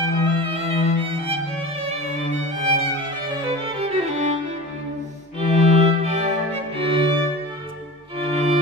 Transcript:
(no speech)